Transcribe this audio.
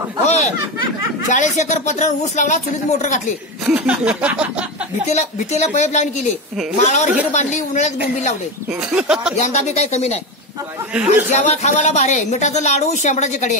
होय, 40 एकर पत्रावर ऊस लावला, चुलीत मोटर घातली, भीतीला भीतीला पाईप लाईन केली, माळावर हिर बांधली, उन्हाळ्यात बोंबील लावले. यंदा बी काही कमी नाही. जेवा खावाला भारे, मिठाचं लाडू, शेंबडाचे कडे.